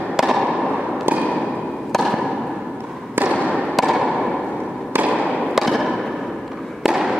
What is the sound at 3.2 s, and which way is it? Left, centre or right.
Fireworks, right.